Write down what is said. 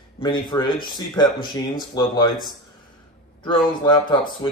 Mini fridge, CPAP machines, floodlights, drones, laptop switch.